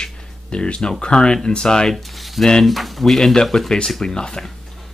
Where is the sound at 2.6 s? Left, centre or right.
Centre.